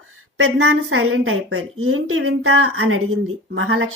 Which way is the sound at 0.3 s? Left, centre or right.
Right.